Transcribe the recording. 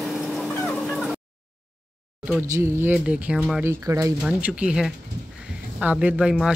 तो जी ये देखें हमारी कढ़ाई बन चुकी है। आबिद भाई।